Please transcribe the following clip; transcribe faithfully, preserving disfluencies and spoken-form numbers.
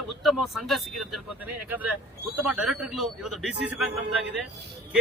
ಉತ್ತಮ ಸಂಘ ಸಿಕ್ಕಿದೆ ಅಂತ ತಿಳ್ಕೊತೀನಿ. ಯಾಕಂದ್ರೆ ಉತ್ತಮ ಡೈರೆಕ್ಟರ್ಗಳು ಇವತ್ತು D C C bank ನಮ್ದಾಗಿದೆ.